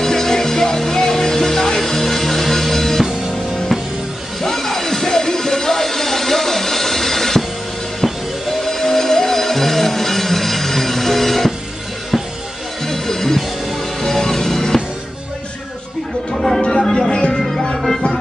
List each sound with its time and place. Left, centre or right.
0.0 s music: centre
4.4 s music: centre
12.8 s music: centre
16.3 s music: centre
17.4 s music: centre